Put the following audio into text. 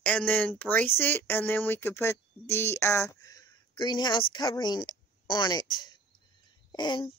and then brace it, and then we could put the greenhouse covering on it. And